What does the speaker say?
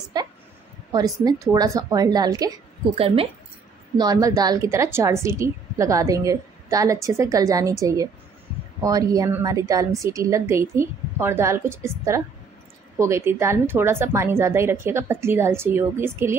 पे और इसमें थोड़ा सा ऑयल डाल के कुकर में नॉर्मल दाल की तरह 4 सीटी लगा देंगे। दाल अच्छे से गल जानी चाहिए। और ये हमारी दाल में सीटी लग गई थी और दाल कुछ इस तरह हो गई थी। दाल में थोड़ा सा पानी ज़्यादा ही रखिएगा, पतली दाल चाहिए होगी इसके लिए।